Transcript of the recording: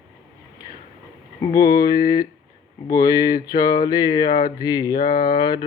বয়ে বয়ে চলে আধিয়ার।